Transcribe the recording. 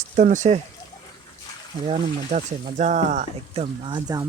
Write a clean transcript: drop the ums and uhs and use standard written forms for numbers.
મસ્તનું છે, રહેવાનું મજા છે, મજા એકદમ. આ જામ.